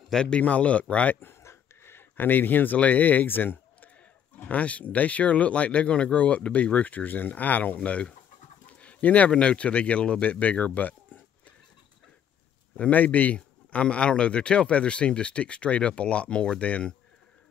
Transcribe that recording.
That'd be my luck, right? I need hens to lay eggs, and they sure look like they're going to grow up to be roosters, and I don't know. You never know till they get a little bit bigger, but they may be, I don't know. Their tail feathers seem to stick straight up a lot more than